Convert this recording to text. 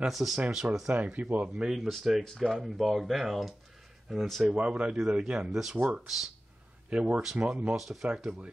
That's the same sort of thing. People have made mistakes, gotten bogged down, and then say, why would I do that again? This works. It works most effectively.